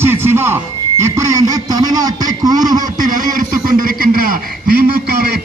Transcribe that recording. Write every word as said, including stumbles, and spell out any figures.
சிவா, இப்படி என்று தமிழ்நாட்டை கூறு போட்டு விலையெடுத்துக் கொண்டிருக்கின்ற திமுகவை.